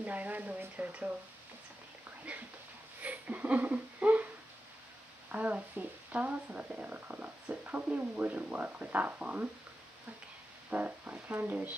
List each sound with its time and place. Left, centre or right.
0.0 s speech: right
2.3 s speech: centre
3.0 s a sound: right
5.3 s speech: right
10.7 s speech: right